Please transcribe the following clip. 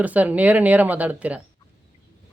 Sir, ನೇರ ನೇರ ಮಾತಾಡ್ತೀರಾ.